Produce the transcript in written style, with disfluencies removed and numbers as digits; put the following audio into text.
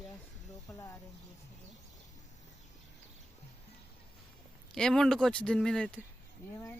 లోపల అరేంజ్ చేస్తారు. ఏం వండుకోవచ్చు దీని మీద అయితే? ఏమైనా.